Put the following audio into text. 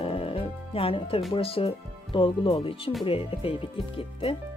Yani tabii burası dolgulu olduğu için buraya epey bir ip gitti.